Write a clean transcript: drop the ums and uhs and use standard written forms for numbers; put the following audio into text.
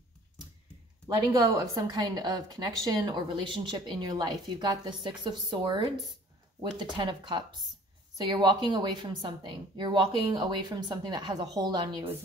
Letting go of some kind of connection or relationship in your life. You've got the Six of Swords with the Ten of Cups. So you're walking away from something. You're walking away from something that has a hold on you as